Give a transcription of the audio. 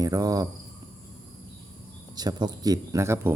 รอบ เฉพาะกิจนะครับผม